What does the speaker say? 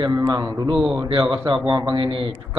Memang dulu dia rasa apa orang panggil ni.